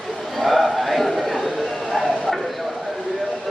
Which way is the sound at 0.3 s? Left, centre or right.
Centre.